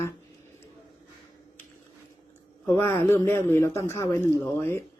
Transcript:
เพราะว่าเริ่มแรกเลยเราตั้งค่าไว้100